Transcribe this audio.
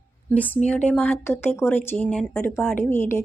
ബിസ്മിയുടെ മഹത്വത്തെക്കുറിച്ച് ഞാൻ ഒരുപാട് വീഡിയോ.